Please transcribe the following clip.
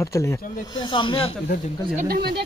चले चल देखते हैं सामने, इधर जंगल ज्यादा।